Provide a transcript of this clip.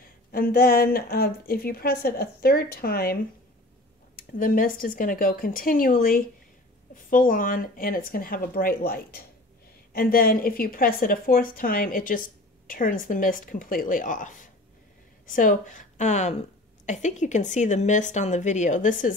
And then if you press it a third time, the mist is going to go continually full on, and it's going to have a bright light. And then if you press it a fourth time, it just turns the mist completely off. So I think you can see the mist on the video. This is